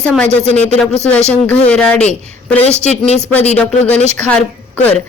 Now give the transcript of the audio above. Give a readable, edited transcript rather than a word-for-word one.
समाजाचे नेते डॉक्टर सुदर्शन घैराडे, प्रदेश चिटणीसपदी डॉक्टर गणेश खारकर.